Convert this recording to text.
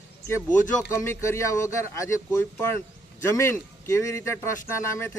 કે બોજો કમી કર્યા વગર આજે કોઈ પણ જમીન કેવી રીતે ટ્રસ્ટના નામે થઈ.